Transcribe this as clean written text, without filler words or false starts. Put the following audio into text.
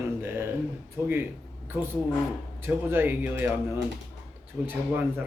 되는데 저기 교수 제보자 얘기에 의하면 저걸 제보한 사람.